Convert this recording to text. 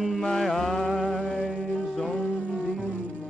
My eyes on thee.